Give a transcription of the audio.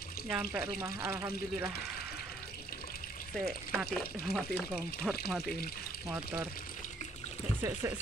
Nyampe rumah, alhamdulillah. Saya matiin kompor, matiin motor.